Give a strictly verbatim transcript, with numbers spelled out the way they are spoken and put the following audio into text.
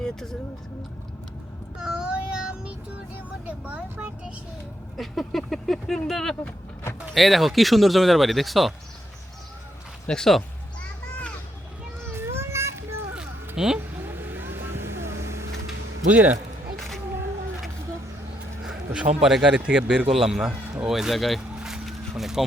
ওই আমি চুরির মধ্যে ভয় পাইতেছি। এই দেখো কি সুন্দর জমিদার বাড়ি, দেখছো? দেখছো? হুম, বুঝি না। তো সোমবারে গাড়ি থেকে বের করলাম না, ও এই জায়গায় মানে কম।